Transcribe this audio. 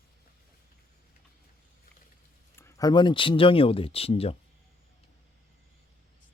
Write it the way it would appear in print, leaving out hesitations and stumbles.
할머니는 친정이 어디? 친정.